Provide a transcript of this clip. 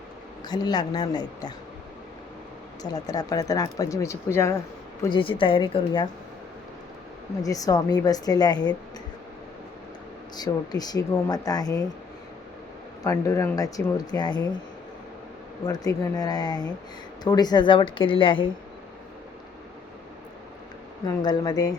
खाली लागणार नाहीत त्या. चला तर आपण आता नागपंचमीची पूजेची तयारी करूया. म्हणजे स्वामी बसलेले आहेत, छोटीशी गोमाता आहे, पांडुरंगाची मूर्ती आहे, वरती गणराय आहे. थोडी सजावट केलेली आहे मंगलमध्ये.